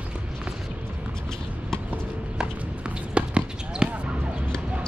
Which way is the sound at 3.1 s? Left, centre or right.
Right.